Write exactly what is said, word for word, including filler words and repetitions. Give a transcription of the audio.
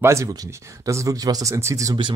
Weiß ich wirklich nicht. Das ist wirklich was, das entzieht sich so ein bisschen.